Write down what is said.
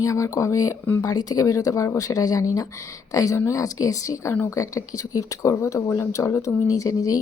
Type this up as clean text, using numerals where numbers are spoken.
আবার কবে বাড়ি থেকে বেরোতে পারবো সেটা জানি না, তাই জন্যই আজকে এসেছি, কারণ ওকে একটা কিছু গিফট করবো। তো বললাম চলো তুমি নিজে নিজেই।